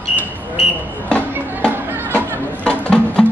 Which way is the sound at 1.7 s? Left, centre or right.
Right.